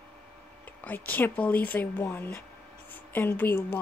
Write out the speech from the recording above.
I can't believe they won. And we lost.